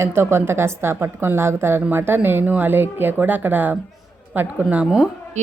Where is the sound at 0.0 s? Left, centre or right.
Right; by 4.9 s centre.